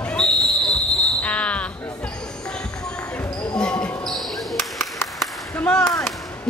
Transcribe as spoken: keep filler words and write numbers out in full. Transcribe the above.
Ah. Come on.